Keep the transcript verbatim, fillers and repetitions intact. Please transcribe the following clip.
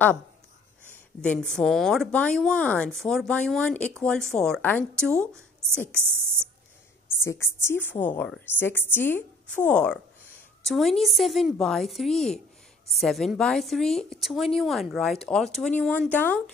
Up. Then four by one. four by one equal four and two, six. sixty-four. sixty-four. twenty-seven by three. seven by three, twenty-one. Write all twenty-one down.